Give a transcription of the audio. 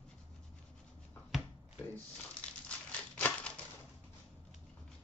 Base.